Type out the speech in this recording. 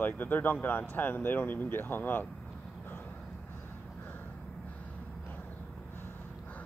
Like that they're dunking on 10 and they don't even get hung up.